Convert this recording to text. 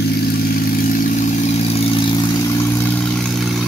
(no speech)